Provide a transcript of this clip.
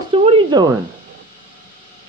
What are you doing?